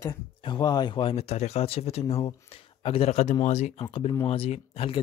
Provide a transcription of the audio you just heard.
هواي هواي من التعليقات شفت انه أقدر أقدم موازي، انقبل موازي، هل.